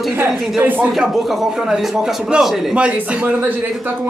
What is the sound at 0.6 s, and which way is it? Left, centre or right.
Speech, right.